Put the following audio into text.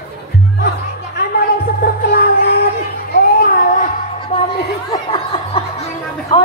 Ana wong seter kelalen. Oh alah, manis.